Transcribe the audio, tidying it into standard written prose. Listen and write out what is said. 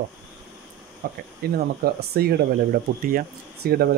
Okay, ഇനി നമുക്ക് സിയുടെ വില ഇവിടെ പുട്ട് ചെയ്യാം. സിയുടെ വില.